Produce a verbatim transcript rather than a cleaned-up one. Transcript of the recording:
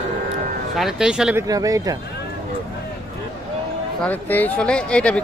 সাড়ে তেইশ হলে বিক্রি হবে এইটা। সাড়ে তেইশ হলে এইটা বিক্রি।